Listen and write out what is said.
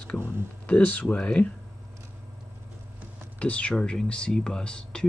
Going this way, discharging Cbus 2.